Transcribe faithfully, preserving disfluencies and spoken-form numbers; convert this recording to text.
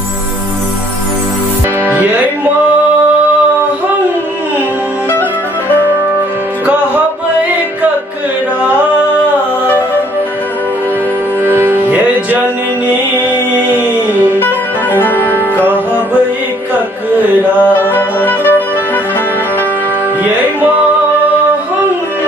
ये माँ हम कहबै ककरा, ये जननी कहबै ककरा, ये माँ।